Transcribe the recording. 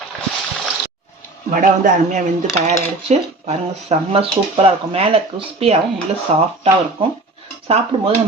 வடை வந்து அருமையாக வெந்து தயாராகிடுச்சு. பாருங்கள், செம்ம சூப்பராக இருக்கும். மேலே கிறிஸ்பியாகவும் உள்ளே சாஃப்டாகவும் இருக்கும். சாப்பிடும்போது.